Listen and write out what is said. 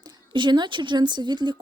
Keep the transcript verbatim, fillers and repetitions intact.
Жіночі джинси від.